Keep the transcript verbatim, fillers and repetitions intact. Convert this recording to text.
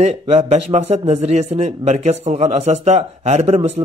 Va besh maqsad nazariyasini markaz qilgan asosda har bir musulmon.